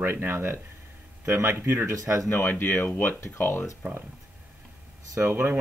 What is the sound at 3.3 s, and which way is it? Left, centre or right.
Speech, left.